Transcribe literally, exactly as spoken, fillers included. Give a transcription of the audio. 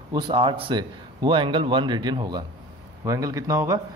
उस आर्क से, वो angle one radian होगा। वो एंगल कितना होगा?